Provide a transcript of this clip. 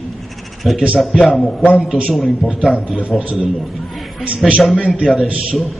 Perché sappiamo quanto sono importanti le forze dell'ordine, specialmente adesso.